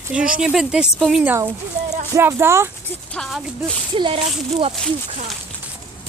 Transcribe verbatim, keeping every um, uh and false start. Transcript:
Że już nie będę wspominał. Tyle razy, Prawda? Tak, by, tyle razy była piłka.